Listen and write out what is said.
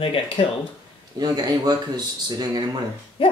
They get killed. You don't get any workers, so you don't get any money. Yeah.